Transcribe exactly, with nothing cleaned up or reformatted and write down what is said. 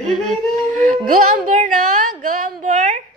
Go, Amber, no? Go, Amber.